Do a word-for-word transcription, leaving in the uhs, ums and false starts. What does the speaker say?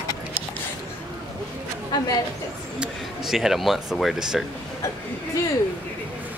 I'm mad at She had a month to wear this shirt. Uh, dude.